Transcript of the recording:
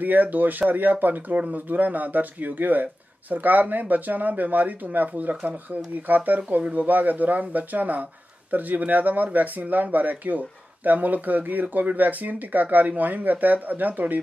2.5 करोड़ मजदूरां ना दर्ज कियो गयो है। सरकार ने बच्चा ना बीमारी तो महफूज रखने की खातर कोविड वबा के दौरान बच्चा ना तरजीही बुनियादां पर वैक्सीन लाण बारे क्यों। ते मुल्क गिर कोविड वैक्सीन टीकाकारी मुहिम के तहत अजां तोड़ी।